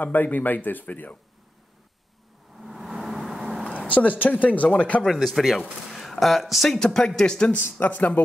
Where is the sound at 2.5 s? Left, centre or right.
Centre.